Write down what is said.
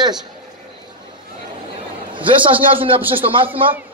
Δεν σας νοιάζουν οι απουσίες στο μάθημα.